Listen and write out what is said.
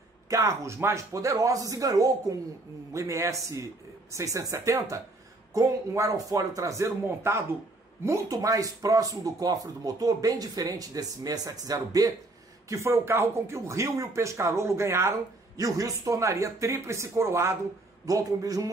Carros mais poderosos e ganhou com um MS 670, com um aerofólio traseiro montado muito mais próximo do cofre do motor, bem diferente desse 670B, que foi o carro com que o Rio e o Pescarolo ganharam, e o Rio se tornaria tríplice coroado do automobilismo.